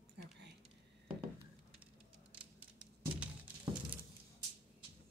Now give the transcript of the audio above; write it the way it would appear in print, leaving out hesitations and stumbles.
Okay.